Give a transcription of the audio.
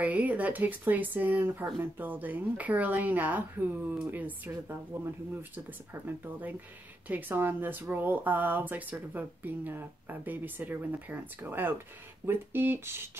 That takes place in an apartment building. Carolena, who is sort of the woman who moves to this apartment building, takes on this role of like sort of being a babysitter when the parents go out. With each